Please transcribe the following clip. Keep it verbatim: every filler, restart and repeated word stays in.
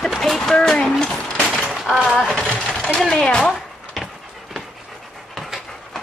The paper and uh, in the mail.